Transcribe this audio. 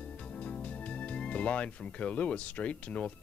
The line from Curlewis Street to North